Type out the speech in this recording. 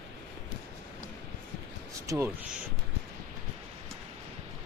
Store.